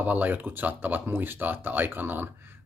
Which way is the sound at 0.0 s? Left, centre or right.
Right.